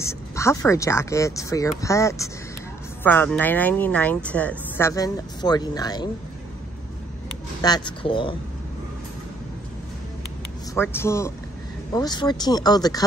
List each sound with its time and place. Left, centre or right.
0.0 s speech: centre
7.6 s speech: centre
10.7 s speech: centre